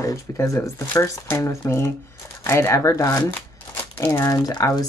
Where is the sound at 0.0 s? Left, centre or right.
Left.